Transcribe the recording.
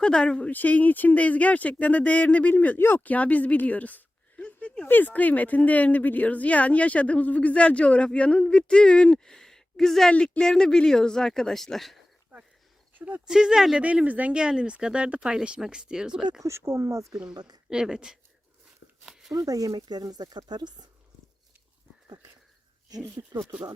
kadar şeyin içindeyiz, gerçekten de değerini bilmiyoruz. Yok ya, biz biliyoruz. Biz biliyoruz. Biz kıymetin değerini biliyoruz. Yani yaşadığımız bu güzel coğrafyanın bütün güzelliklerini biliyoruz arkadaşlar. Şu da Sizlerle de elimizden geldiğimiz kadar da paylaşmak istiyoruz. Bu da Bak. kuşkonmaz gülüm bak. Evet. Bunu da yemeklerimize katarız. Bak. Şu sütlü otu da.